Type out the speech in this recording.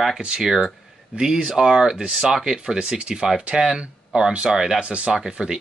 Brackets here. These are the socket for the 6510, or I'm sorry, that's the socket for the